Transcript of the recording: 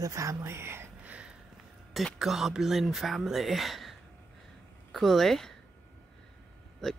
The family. The goblin family. Cool, eh? Look.